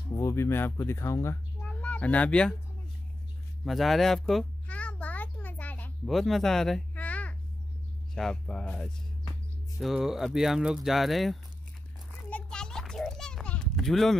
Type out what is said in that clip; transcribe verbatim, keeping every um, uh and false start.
वो भी मैं आपको दिखाऊंगा। अनाबिया, मज़ा आ रहा है आपको? हाँ, बहुत मज़ा आ रहा है। बहुत मज़ा आ रहा है। हाँ। शाबाश। तो अभी हम लोग जा रहे हैं हम लोग जा रहे हैं झूले में। झूलों में।